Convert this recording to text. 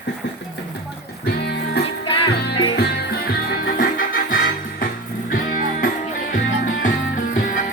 29 เตะ